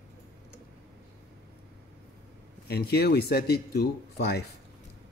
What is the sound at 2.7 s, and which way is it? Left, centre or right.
Speech, left.